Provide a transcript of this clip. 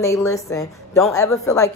They listen. Don't ever feel like